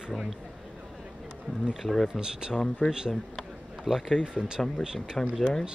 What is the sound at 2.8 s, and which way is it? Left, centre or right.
Speech, left.